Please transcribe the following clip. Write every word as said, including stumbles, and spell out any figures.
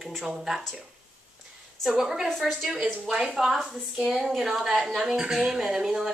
Control of that too. So what we're gonna first do is wipe off the skin, get all that numbing cream and amino.